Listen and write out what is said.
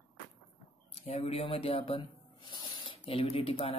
या व्हिडिओमध्ये आपण LVDT पाहणार.